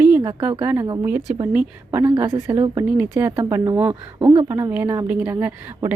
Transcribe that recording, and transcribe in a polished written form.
எங்கள் அக்காவுக்காக நாங்கள் முயற்சி பண்ணி பணம் காசு செலவு பண்ணி நிச்சயார்த்தம் பண்ணுவோம், உங்கள் பணம் வேணாம் அப்படிங்கிறாங்க. உடனே.